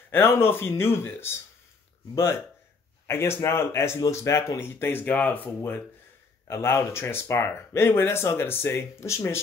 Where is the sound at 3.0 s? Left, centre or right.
Left.